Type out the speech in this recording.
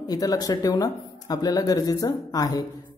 इथं लक्षात ठेवणं आपल्याला गरजेचं आहे.